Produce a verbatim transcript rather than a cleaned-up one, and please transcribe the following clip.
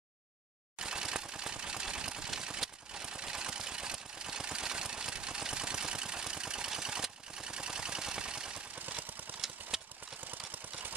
(no speech)